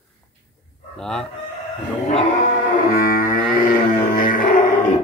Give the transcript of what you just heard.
Đó, rú nè.